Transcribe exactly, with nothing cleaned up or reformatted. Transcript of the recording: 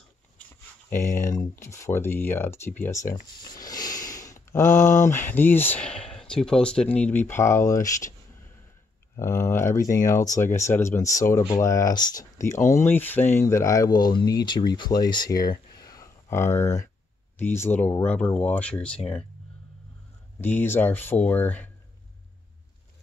and for the, uh, the T P S there. Um, these two posts didn't need to be polished. Uh, everything else, like I said, has been soda blast. The only thing that I will need to replace here are these little rubber washers here. These are for